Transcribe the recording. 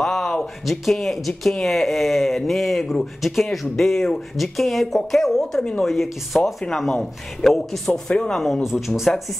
De quem é negro, de quem é judeu, de quem é qualquer outra minoria que sofre na mão ou que sofreu na mão nos últimos séculos, se